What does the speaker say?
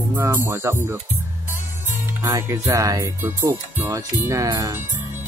Cũng mở rộng được hai cái giải cuối cùng, đó chính là.